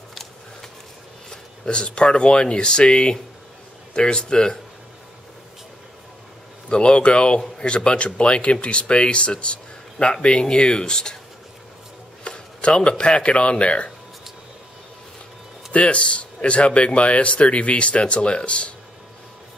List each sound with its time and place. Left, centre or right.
0.1 s a sound: centre
1.3 s speech: left
6.7 s speech: left
12.3 s speech: left
15.7 s speech: left